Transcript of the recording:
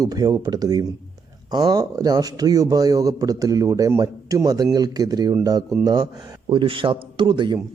ഉപയോഗപ്പെടുത്തുകയും ആ രാഷ്ട്രീയ ഉപയോഗപ്പെടുത്തലിലൂടെ മറ്റു മതങ്ങൾക്കെതിരെ ഉണ്ടാക്കുന്ന ഒരു ശത്രുതയും.